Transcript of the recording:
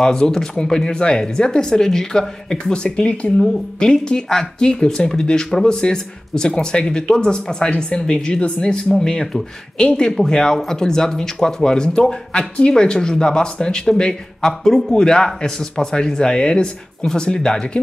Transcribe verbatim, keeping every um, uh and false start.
As outras companhias aéreas. E a terceira dica é que você clique no clique aqui, que eu sempre deixo para vocês, você consegue ver todas as passagens sendo vendidas nesse momento, em tempo real, atualizado vinte e quatro horas. Então aqui vai te ajudar bastante também a procurar essas passagens aéreas com facilidade. Aqui